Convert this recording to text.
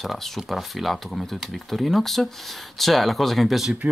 Sarà super affilato come tutti i Victorinox. C'è la cosa che mi piace di più,